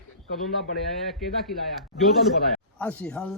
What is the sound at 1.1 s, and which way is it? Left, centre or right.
Speech, centre.